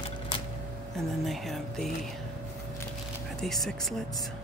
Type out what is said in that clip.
And then they have the, are these sixlets?